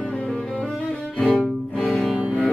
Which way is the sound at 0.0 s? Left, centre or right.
Centre.